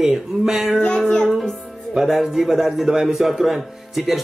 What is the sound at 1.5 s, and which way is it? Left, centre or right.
Speech, centre.